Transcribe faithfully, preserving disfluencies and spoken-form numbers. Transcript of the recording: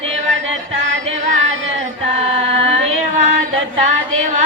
देवा दत्ता देवा दत्ता देवा दत्ता देवा.